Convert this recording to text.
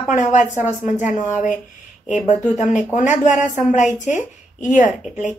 પણ અવાજ સરસ મજાનો આવે. એ બધું તમને કોના દ્વારા સંભળાય છે? ઇયર એટલે.